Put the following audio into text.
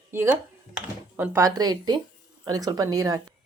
ಈಗ ಒಂದು ಪಾತ್ರೆ ಇಟ್ಟು ಅದಕ್ಕೆ ಸ್ವಲ್ಪ ನೀರು ಹಾಕಿ.